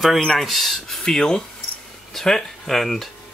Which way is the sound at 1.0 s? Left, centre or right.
Centre.